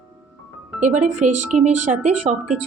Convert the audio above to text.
এবারে ফ্রেশ ক্রিমের সাথে সব কিছু।